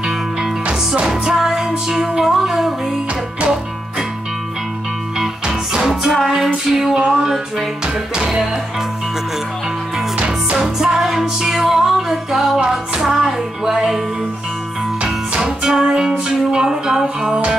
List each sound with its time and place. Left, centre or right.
0.0 s music: centre
5.7 s music: centre
7.0 s music: centre
7.2 s music: centre
10.1 s music: right
10.6 s music: centre
15.3 s music: centre